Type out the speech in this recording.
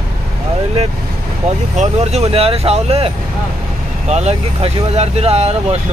अहिले पछि फोन गर्छु भने अरे साहुले, कलङ्की खसी बजारतिर आएर बस्नु।